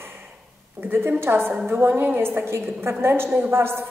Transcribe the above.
Gdy tymczasem wyłonienie z takich wewnętrznych warstw